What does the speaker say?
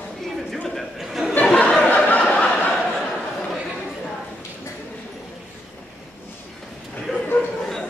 What do you even do with that thing?